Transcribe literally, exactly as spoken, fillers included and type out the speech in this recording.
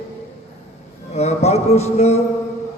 Balkrishna.